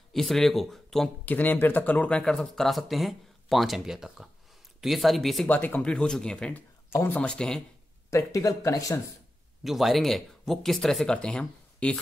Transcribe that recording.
इस रिले को, तो हम कितने एम्पियर तक का लोड कनेक्ट करा सकते हैं, 5 एम्पियर तक का। तो ये सारी बेसिक बातें कंप्लीट हो चुकी हैं फ्रेंड्स। अब हम समझते हैं प्रैक्टिकल कनेक्शंस जो वायरिंग है वो किस तरह से करते हैं हम।